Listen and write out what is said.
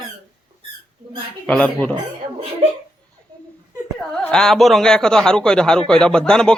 Colour પૂરો. આ બહુ રંગાય આખો તો સારું કર્યું, સારું કર્યું. બધાને બહુ.